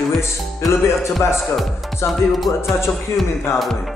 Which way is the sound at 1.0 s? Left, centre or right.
Left.